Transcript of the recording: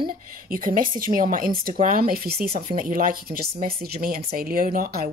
You can message me on my Instagram. If you see something that you like, you can just message me and say, Leona, I